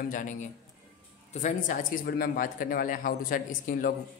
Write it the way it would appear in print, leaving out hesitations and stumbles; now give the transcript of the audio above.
हम जानेंगे। तो फ्रेंड्स, आज की इस वीडियो में हम बात करने वाले हैं how to set screen lock.